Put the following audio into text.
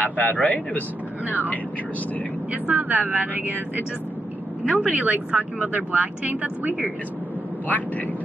That bad, right? It was interesting. It's not that bad, I guess. It just, nobody likes talking about their black tank. That's weird. It's black tank.